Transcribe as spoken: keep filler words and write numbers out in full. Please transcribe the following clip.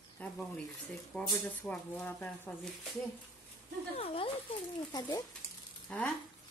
Tá bom, Lívia. Você cobra da sua avó lá pra ela fazer pra você? Ah, agora tá cadê? Hã?